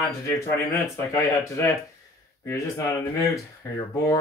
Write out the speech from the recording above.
To do 20 minutes like I had today, but you're just not in the mood or you're bored.